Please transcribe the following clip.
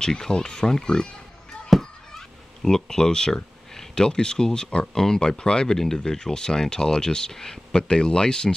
Cult front group. Look closer. Delphi schools are owned by private individual Scientologists, but they license